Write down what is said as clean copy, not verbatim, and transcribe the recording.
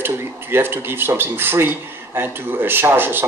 You have to give something free and to charge.